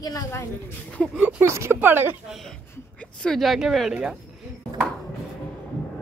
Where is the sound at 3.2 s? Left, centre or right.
Centre.